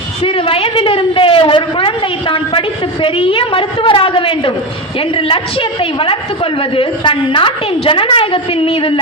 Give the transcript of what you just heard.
சிறு வயதிலிருந்தே ஒரு குழந்தை தான் படித்து பெரிய மருத்துவராக வேண்டும் என்ற லட்சியத்தை வளர்த்துக் கொள்வது தன் நாட்டின் ஜனநாயகத்தின் மீதுள்ள